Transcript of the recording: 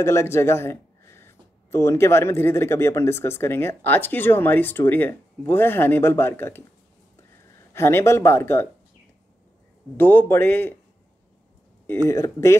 अलग जगह है, तो उनके बारे में धीरे धीरे कभी अपन डिस्कस करेंगे। आज की जो हमारी स्टोरी है वो है हैनिबल बारका की। हैनिबल बारका दो बड़े देश।